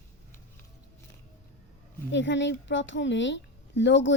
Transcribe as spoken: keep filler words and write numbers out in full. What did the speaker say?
এখানে প্রথমেই লোগো।